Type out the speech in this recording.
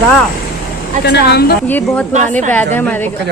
अच्छा, ये बहुत पुराने वैद्य हैं हमारे।